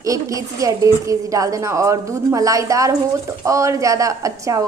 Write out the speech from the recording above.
1 KG या 1.5 KG डाल देना। और दूध मलाईदार हो तो और ज़्यादा अच्छा हो।